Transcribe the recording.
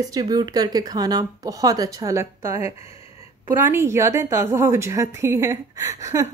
Distribute करके खाना बहुत अच्छा लगता है, पुरानी यादें ताज़ा हो जाती हैं।